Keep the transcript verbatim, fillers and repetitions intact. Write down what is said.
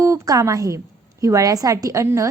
खूप काम आहे. हिवाळ्यासाठी अन्न.